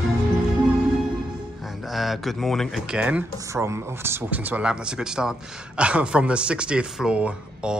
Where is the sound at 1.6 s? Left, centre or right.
Centre.